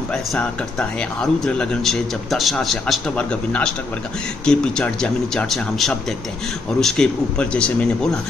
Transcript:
ऐसा करता है। आरुद्र लगन से जब दशा से अष्टवर्ग विनाष्टक वर्ग KP chart Jaimini chart से हम सब देखते हैं। और उसके ऊपर जैसे मैंने बोला।